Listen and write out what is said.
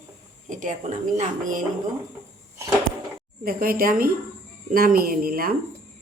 এটা এখন আমি নামিয়ে নিব। দেখো, এটা আমি নামিয়ে নিলাম।